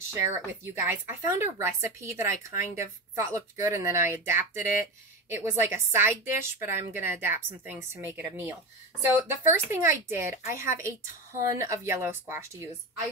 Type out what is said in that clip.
Share it with you guys. I found a recipe that I kind of thought looked good and then I adapted it. It was like a side dish, but I'm going to adapt some things to make it a meal. So the first thing I did, I have a ton of yellow squash to use. I